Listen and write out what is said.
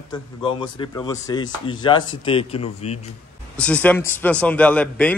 Igual eu mostrei pra vocês e já citei aqui no vídeo. O sistema de suspensão dela é bem